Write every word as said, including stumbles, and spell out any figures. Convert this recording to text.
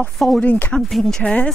Folding camping chairs.